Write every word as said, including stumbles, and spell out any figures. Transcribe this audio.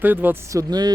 двадцяти однієї.